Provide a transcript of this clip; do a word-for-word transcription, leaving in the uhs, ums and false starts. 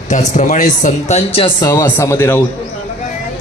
त्याचप्रमाणे संतांच्या सहवासामध्ये राहून.